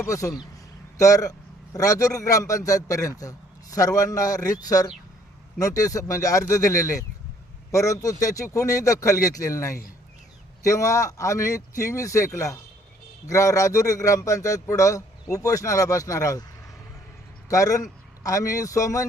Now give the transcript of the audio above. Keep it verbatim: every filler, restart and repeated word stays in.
पासून तर राजुरी ग्रामपंचायतपर्यंत सर्वांना रीतसर नोटीस म्हणजे अर्ज दिलेले आहेत, परंतु त्याची कोणीही दखल घेतलेली नाही. तेव्हा आम्ही तेवीस एकला ग्रा राजुरी ग्रामपंचायत पुढं उपोषणाला बसणार आहोत, कारण आम्ही स्वमन.